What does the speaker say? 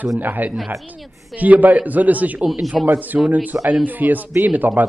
Erhalten hat. Hierbei soll es sich um Informationen zu einem FSB-Mitarbeiter.